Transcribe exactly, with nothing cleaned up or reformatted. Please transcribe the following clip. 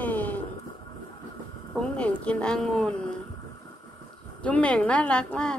ง ปุ้งเหน่งกินองุ่น จุ๊มเหม่งน่ารักมาก